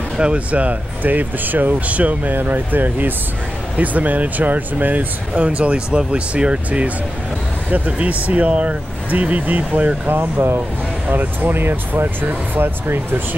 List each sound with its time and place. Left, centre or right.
0.2 s speech: right
2.3 s speech: right
3.7 s speech: right
10.1 s speech: right
11.1 s speech: right